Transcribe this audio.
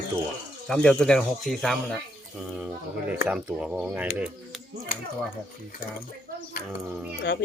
ตัว สามเดียวตัวเดียว643นั่นแหละ อืมก็คือเลขสามตัวว่าง่ายเลย สามตัว643 อืม เอา